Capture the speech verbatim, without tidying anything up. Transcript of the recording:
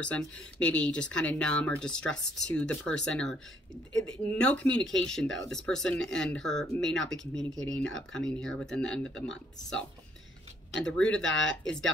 Maybe just kind of numb or distressed to the person, or no communication though. This person and her may not be communicating upcoming here within the end of the month. So, and the root of that is definitely